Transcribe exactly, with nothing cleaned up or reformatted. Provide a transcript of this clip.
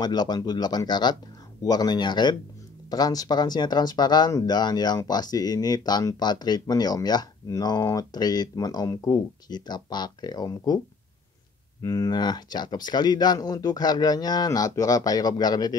delapan puluh delapan karat, warnanya red, transparansinya transparan, dan yang pasti ini tanpa treatment ya om ya, no treatment omku. Kita pakai omku. Nah, cakep sekali. Dan untuk harganya natural Pyrope Garnet.